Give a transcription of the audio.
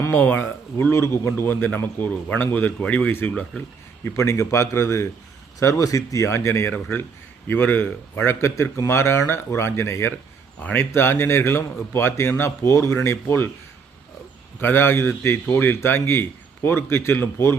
நம்ம உள்ளூருக்கு கொண்டு வந்து நமக்கு ஒரு வணங்குவதற்கு வழிவகை செய்துள்ளார்கள். இப்போ நீங்கள் பார்க்குறது சர்வசித்தி ஆஞ்சநேயர் அவர்கள். இவர் வழக்கத்திற்கு மாறான ஒரு ஆஞ்சநேயர். அனைத்து ஆஞ்சநேயர்களும் இப்போ பார்த்தீங்கன்னா போர் வீரனைப் போல் கதாயுதத்தை தோளில் தாங்கி போருக்கு செல்லும் போர்.